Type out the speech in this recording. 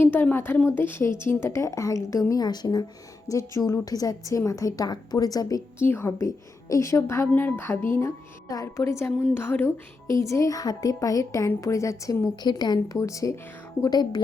কিন্তু আর মাথার মধ্যে সেই চিন্তাটা একদমই আসে না যে চুল উঠে যাচ্ছে, মাথায় টাক পড়ে যাবে, কি হবে, এইসব ভাবনার ভাবি না। তারপরে যেমন ধরো এই যে হাতে পায়ে ট্যান পড়ে যাচ্ছে, মুখে ট্যান পড়ছে, গোটায়।